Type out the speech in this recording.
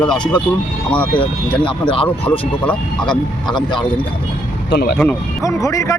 আশীর্বাদ করুন আমাকে, জানি আপনাদের আরও ভালো শিল্পকলা আগামীতে আরও জানি দেখাতে পারি। ধন্যবাদ। ধন্যবাদ। এখন ঘড়ির।